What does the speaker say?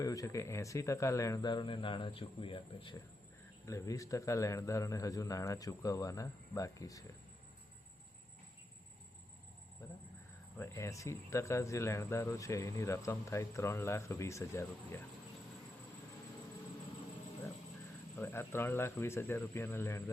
એવું છે કે 80% લેણદારોને નાણાં ચૂકવી આપે છે, એટલે 20% લેણદારોને હજુ નાણાં ચૂકવવાના બાકી છે, બરાબર? હવે 80% જે લેણદારો છે એની રકમ થાય 3,20,000 રૂપિયા, બરાબર? હવે આ 3,20,000 રૂપિયાના લેણદાર.